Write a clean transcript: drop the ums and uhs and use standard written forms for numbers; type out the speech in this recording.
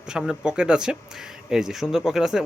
সামনে পকেট আছে, এই যে সুন্দর পকেট আছে।